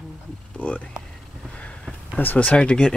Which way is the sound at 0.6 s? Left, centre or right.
Left.